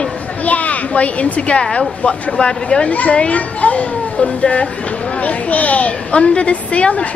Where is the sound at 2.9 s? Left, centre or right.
Left.